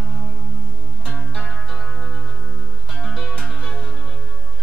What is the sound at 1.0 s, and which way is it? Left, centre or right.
Music, centre.